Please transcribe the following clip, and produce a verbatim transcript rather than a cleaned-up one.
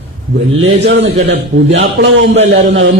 വെള്ളിയാഴ്ച അവിടെ നിൽക്കട്ടെ, പുതിയാപ്പിള പോകുമ്പോ എല്ലാരും നഖം.